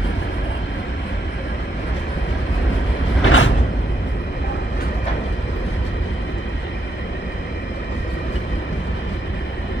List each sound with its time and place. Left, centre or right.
3.3 s vehicle: left